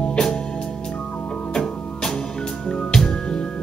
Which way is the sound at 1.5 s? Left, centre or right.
Centre.